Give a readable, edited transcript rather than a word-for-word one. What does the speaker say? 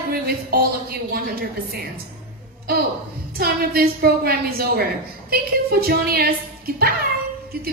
Agree with all of you 100%. Oh, time of this program is over. Thank you for joining us. Goodbye.